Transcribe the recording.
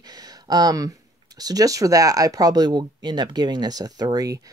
So just for that, I probably will end up giving this a 3.